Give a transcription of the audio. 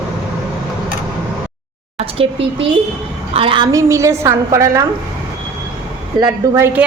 আজকে পিপি আর আমি মিলে স্নান করালাম লাড্ডু ভাইকে।